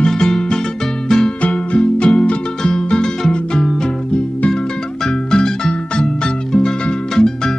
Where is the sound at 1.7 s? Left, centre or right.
Left.